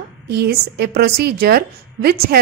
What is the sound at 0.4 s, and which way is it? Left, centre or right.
A woman's voice, right.